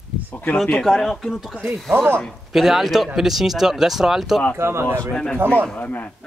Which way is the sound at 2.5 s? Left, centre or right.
Centre.